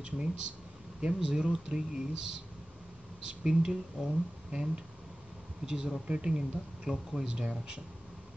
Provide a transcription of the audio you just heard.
Which means M03 is spindle on end, which is rotating in the clockwise direction.